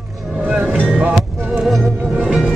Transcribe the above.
And